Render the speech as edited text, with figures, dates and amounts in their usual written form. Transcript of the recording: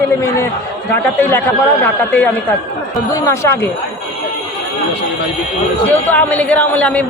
ছেলে মেয়ে নিয়ে ঢাকাতেই লেখাপড়া, ঢাকাতেই আমি থাকি। 2 মাস আগে, যেহেতু আওয়ামী লীগের আমলে আমি।